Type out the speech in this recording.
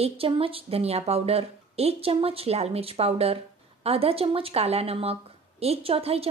1 चम्मच धनिया पाउडर, 1 चम्मच लाल मिर्च पाउडर, आधा चम्मच काला नमक, 1/4।